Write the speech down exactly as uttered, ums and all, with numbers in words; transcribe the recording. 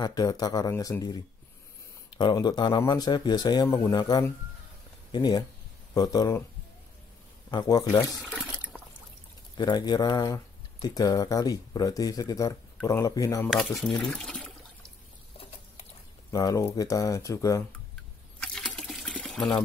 Ada takarannya sendiri. Kalau untuk tanaman saya biasanya menggunakan ini ya, botol aqua gelas, kira-kira tiga kali, berarti sekitar kurang lebih enam ratus mili. Lalu kita juga menambah.